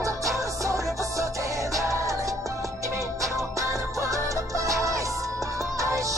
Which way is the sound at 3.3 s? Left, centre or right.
Right.